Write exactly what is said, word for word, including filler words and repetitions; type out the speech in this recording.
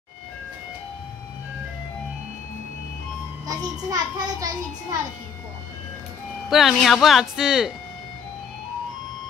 专心吃他，他在专心吃他的苹果。布朗尼好不好吃？